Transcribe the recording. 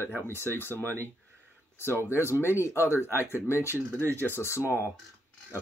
That helped me save some money. So there's many others I could mention, but there's just a small.